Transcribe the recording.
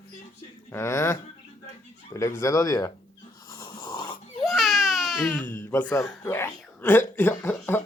He. Böyle güzel oluyor. İyi, masal.